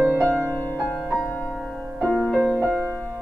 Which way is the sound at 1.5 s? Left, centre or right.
Centre.